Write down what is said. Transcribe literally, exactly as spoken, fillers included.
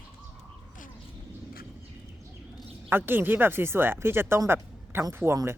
เอากิ่งที่แบบสวยๆอะพี่จะต้มแบบทั้งพวงเลย